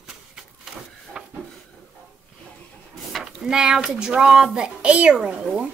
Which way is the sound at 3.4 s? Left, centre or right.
Centre.